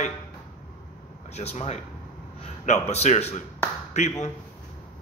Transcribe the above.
I just might. No, but seriously, people,